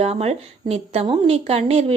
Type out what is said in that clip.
நித்தமும் நீ கண்ணீர்.